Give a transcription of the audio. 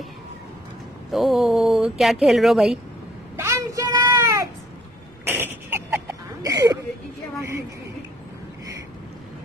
तो क्या खेल रहे हो भाई?